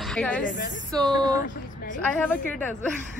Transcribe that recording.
Guys, so I have a kid as well.